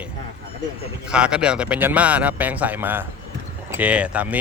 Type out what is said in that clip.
ขากระเดื่องแต่เป็น ขากระเดื่องแต่เป็นยันม่านะครับ แปลงใส่มา โอเค ตามนี้